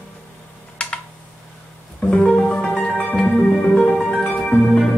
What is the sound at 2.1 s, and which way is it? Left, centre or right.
Music, centre.